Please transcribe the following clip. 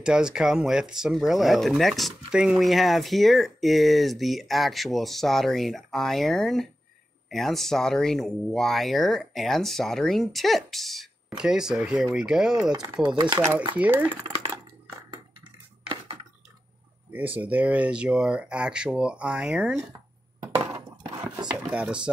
It does come with some Brillo. Right, the next thing we have here is the actual soldering iron and soldering wire and soldering tips. Okay, so here we go. Let's pull this out here. Okay, so there is your actual iron. Set that aside.